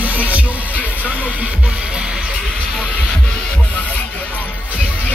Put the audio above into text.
With your bitch, I know you running through the streets, fucking when I see you, I'm.